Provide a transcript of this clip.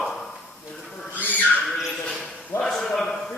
The first reading today says, "Blessed are the